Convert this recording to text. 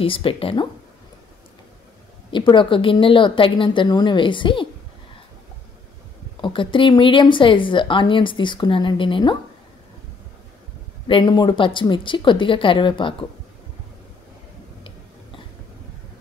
తీసి పెట్టాను. ఇప్పుడు ఒక గిన్నెలో తగినంత నూనె వేసి ఒక 3 medium size onions తీసుకున్నానండి నేను. 2-3 పచ్చిమిర్చి, కొద్దిగా కరివేపాకు.